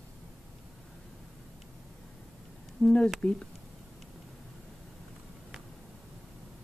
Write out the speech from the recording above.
Nose beep.